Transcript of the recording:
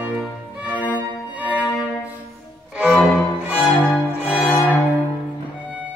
(no speech)